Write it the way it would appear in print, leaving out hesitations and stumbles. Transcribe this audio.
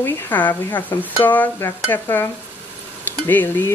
We have some salt, black pepper, bay leaf.